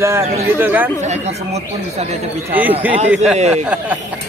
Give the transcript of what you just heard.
Kan gitu kan? Seekor semut pun bisa diajak bicara. Asik.